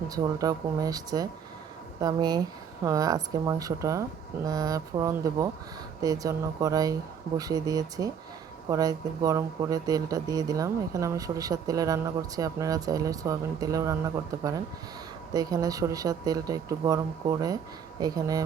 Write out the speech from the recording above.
ঝোলটাও কমে এসছে। তো আমি আজকে মাংসটা ফোড়ন দেব, তো এর জন্য কড়াই বসিয়ে দিয়েছি। কড়াই গরম করে তেলটা দিয়ে দিলাম। এখানে আমি সরিষার তেলে রান্না করছি, আপনারা চাইলে সয়াবিন তেলেও রান্না করতে পারেন। তো এখানে সরিষার তেলটা একটু গরম করে এখানে।